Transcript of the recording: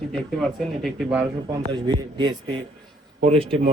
দেখতে পাচ্ছেন, এটা একটি 1250 V DSP 4 step.